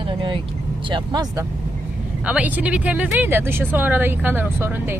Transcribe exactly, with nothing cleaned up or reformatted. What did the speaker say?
Dönüyor, şey yapmaz da. Ama içini bir temizleyin de dışı sonra da yıkanır, o sorun değil.